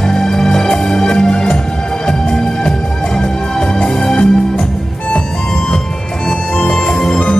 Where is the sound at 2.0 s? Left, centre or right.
Left.